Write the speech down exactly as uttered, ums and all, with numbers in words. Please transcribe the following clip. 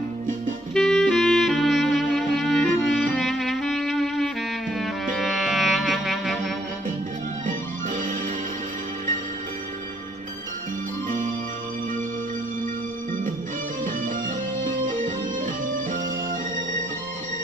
(no speech)